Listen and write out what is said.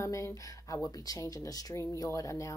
I will be changing the StreamYard announcement.